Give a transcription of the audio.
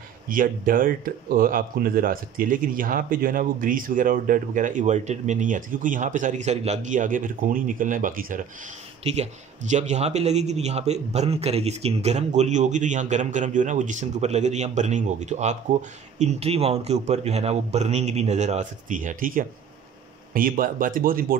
या डर्ट आपको नज़र आ सकती है। लेकिन यहाँ पे जो है ना वो ग्रीस वगैरह और डर्ट वगैरह इवर्टेड में नहीं आती, क्योंकि यहाँ पे सारी की सारी लग ही आगे, फिर खून ही निकलना है बाकी सारा, ठीक है। जब यहाँ पे लगेगी तो यहाँ पे बर्न करेगी स्किन, गर्म गोली होगी तो यहाँ गर्म गर्म जो है ना वो जिस्म के ऊपर लगे तो यहाँ बर्निंग होगी, तो आपको इंट्री वाउंड के ऊपर जो है ना वो बर्निंग भी नज़र आ सकती है, ठीक है। ये बातें बहुत इंपॉर्टेंट।